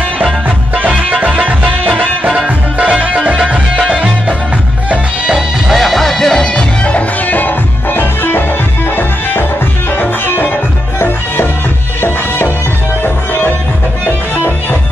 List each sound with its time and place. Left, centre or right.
2.8 s music: right
5.7 s music: centre
6.4 s music: left
7.2 s music: left
13.0 s music: left